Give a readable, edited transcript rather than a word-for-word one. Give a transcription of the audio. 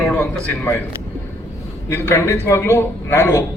ನೋಡುವಂತ ಸಿನಿಮಾ ಇದು. ಇದು ಖಂಡಿತವಾಗ್ಲೂ ನಾನು.